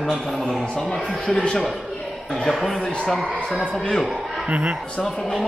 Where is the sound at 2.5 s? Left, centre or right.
Centre.